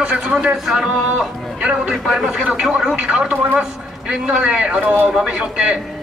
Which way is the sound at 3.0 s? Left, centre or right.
Right.